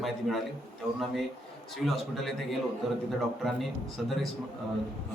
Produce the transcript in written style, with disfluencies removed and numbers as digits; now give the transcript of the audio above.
माहिती मिळाली. त्यावरून आम्ही सिव्हिल हॉस्पिटल येथे गेलो तर तिथं डॉक्टरांनी सदर.